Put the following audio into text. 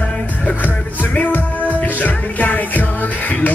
ใครมันจะไม่รักฉันเป็นแค่คนที่